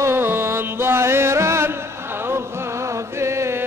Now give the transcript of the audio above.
ظاهرا أو خافيا.